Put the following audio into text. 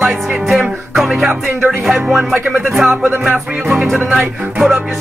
Lights get dim. Call me Captain Dirty Head One. Mic, I'm at the top of the mast where you look into the night. Put up your